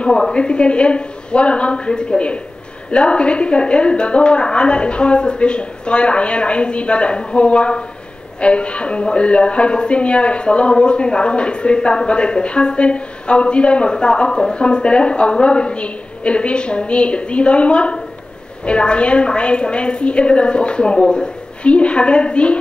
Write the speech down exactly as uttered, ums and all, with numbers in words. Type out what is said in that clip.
هو critically ill ولا non critical ill. لو critical ill بدور على ال high suspicion، سواء العيان عندي بدا ان هو ال hypoxemia يحصل لها worsening على الرغم ال X-ray بتاعته بدات تتحسن، أو ال D-dimer بتاعه أكتر من خمسة آلاف، أو rapidly elevation لل D-dimer، العيان معاه كمان في evidence of thrombosis. في الحاجات دي.